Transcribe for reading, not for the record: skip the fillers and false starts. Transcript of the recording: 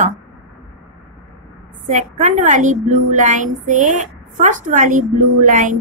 Second वाली blue line से first वाली ब्लू लाइन।